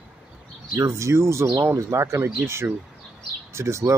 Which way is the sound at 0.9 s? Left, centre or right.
Right.